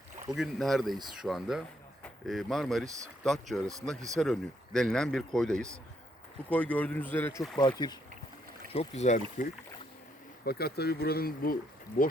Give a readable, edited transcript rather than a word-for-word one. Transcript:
Bugün neredeyiz şu anda? Marmaris Datça arasında Hisarönü denilen bir koydayız. Bu koy gördüğünüz üzere çok bakir, çok güzel bir köy. Fakat tabii buranın bu boş